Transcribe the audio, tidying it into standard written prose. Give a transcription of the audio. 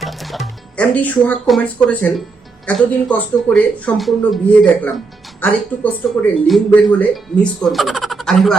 MD সোহাগ comments করেছেন, এতদিন কষ্ট করে সম্পূর্ণ বিয়ে দেখলাম, আর একটু কষ্ট করে লিঙ্ক বের হলে মিস করবো না। আরে।